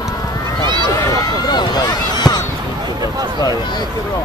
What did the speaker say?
Sverige.